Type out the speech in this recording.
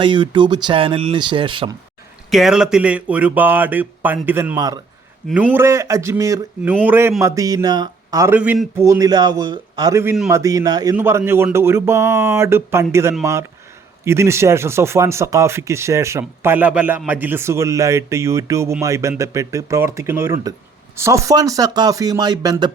YouTube ചാനലിന് ശേഷം കേരളത്തിലെ ഒരുപാട് പണ്ഡിതന്മാർ നൂറെ അജ്മീർ, നൂറെ മദീന, അറിവിൻ പൂനിലാവ്, അറിവിൻ മദീന എന്ന് പറഞ്ഞുകൊണ്ട് ഒരുപാട് പണ്ഡിതന്മാർ ഇതിന് ശേഷം സഫ്വാൻ സഖാഫിക്ക് ശേഷം പല പല മജ്ലിസുകളിലായിട്ട് യൂട്യൂബുമായി ബന്ധപ്പെട്ട് പ്രവർത്തിക്കുന്നവരുണ്ട്. സഫ്വാൻ സഖാഫിയുമായി ബന്ധപ്പെട്ട്.